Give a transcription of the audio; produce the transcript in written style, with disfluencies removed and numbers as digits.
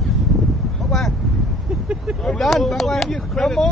Bác Quang. We're done, Bác Quang. No more.